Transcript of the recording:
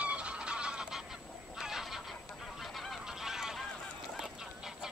(no speech)